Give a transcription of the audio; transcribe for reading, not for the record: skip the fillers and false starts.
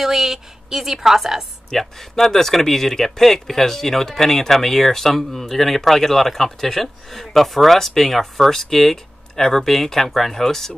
Really easy process. Yeah, not that it's going to be easy to get picked because, you know, depending on time of year, you're going to probably get a lot of competition. But for us, being our first gig ever being a campground host,